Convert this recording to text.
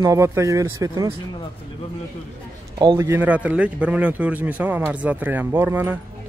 Navbatdagi velosipedimiz Generatorli 1 million 400 ming. Oldi generatorlik 1 million 400 ming so'm, amortizatori ham bor mana.